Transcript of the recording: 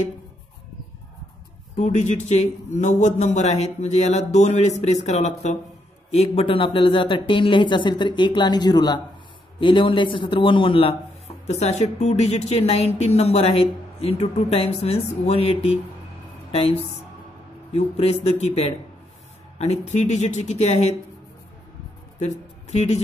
To डिजिटचे 90 number आहेत, म्हणजे याला दोन वेळेस प्रेस करावं लागतं. एक बटन आपल्याला जर आता 10 लिहायचं असेल तर एकला आणि झिरोला, 11 लिहायचं असेल तर वन वनला. तसं असे टू डिजिटचे 19 नंबर आहेत, into two times means 180 times you press the keypad. आणि थ्री डिजिटचे किती आहेत? तर थ्री डिजिट.